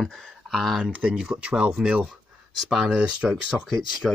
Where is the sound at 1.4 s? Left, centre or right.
Right.